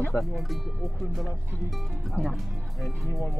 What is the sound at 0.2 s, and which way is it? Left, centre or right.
Speech, centre.